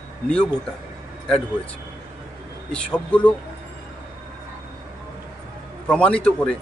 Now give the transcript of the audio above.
New voter add হয়েছে। এই সবগুলো প্রমাণিত করে।